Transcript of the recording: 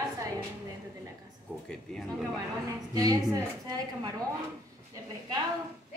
Casa y los ingredientes de la casa. Coqueteando. Son camarones, ya sea de camarón, de pescado.